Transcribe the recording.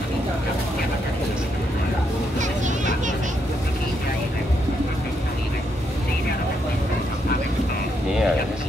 你啊，这是。